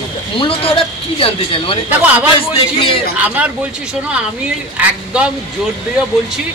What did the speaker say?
মূলত ওরা কি জানতে চাইলো? মানে দেখো, আবার বলছি, শোনো, আমি একদম জোর দিয়ে বলছি।